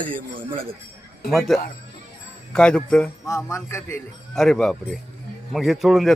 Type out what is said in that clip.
मुलाखत. मग काय दुखतं? मान काय पेले. अरे बापरे, मग हे चोळून द्या.